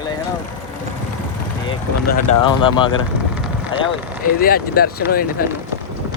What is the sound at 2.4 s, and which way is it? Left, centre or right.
Speech, centre.